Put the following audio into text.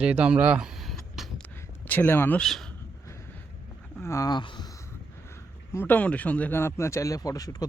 যেহেতু আমরা ছেলে মানুষ, মোটামুটি সুন্দর। এখানে আপনার চাইলে ফটোশ্যুট করতে।